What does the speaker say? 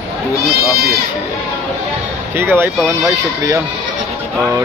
दूध में काफ़ी अच्छी है। ठीक है भाई पवन भाई, शुक्रिया। और।